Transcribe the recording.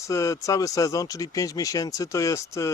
Cały sezon, czyli 5 miesięcy, to jest